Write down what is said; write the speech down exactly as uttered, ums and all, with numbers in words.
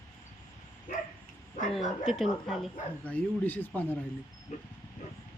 हं, तिथून खाली. हो का, एवढीशीच पानं राहिली.